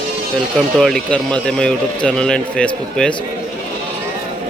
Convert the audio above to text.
Welcome to Hallikar Madhyama YouTube channel and Facebook page.